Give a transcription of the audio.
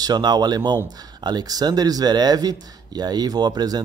Profissional alemão Alexander Zverev, e aí vou apresentar.